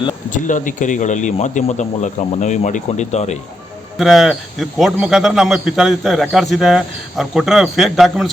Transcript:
ಜಿಲ್ಲಾಧಿಕಾರಿಗಳಲ್ಲಿ ಮಾಧ್ಯಮದ ಮೂಲಕ ಮನವಿ ಮಾಡಿಕೊಂಡಿದ್ದಾರೆ. ಅಂದರೆ ಇದು ಕೋರ್ಟ್ ಮುಖಾಂತರ ನಮ್ಮ ಪಿತ್ತಾಳಿ ರೆಕಾರ್ಡ್ಸ್ ಇದೆ. ಅವ್ರು ಕೊಟ್ಟಿರೋ ಫೇಕ್ ಡಾಕ್ಯುಮೆಂಟ್ಸ್.